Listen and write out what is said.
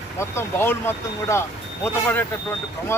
మొత్తం బావులు మొత్తం కూడా మూతపడేటటువంటి ప్రమాదం.